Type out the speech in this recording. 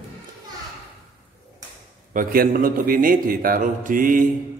Bagian penutup ini ditaruh di